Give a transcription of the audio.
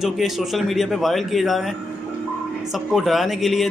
जो कि social media पे वायरल किए जा रहे हैं सबको डराने के लिए।